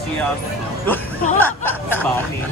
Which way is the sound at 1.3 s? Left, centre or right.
Centre.